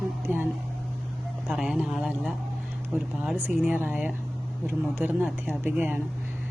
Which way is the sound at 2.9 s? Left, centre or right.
Right.